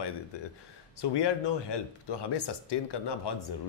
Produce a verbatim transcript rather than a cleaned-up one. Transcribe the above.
देते हैं। So we had no help. तो हमें सस्टेन करना बहुत ज़रूरी।